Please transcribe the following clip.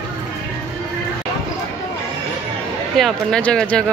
यहाँ पर ना जगह जगह।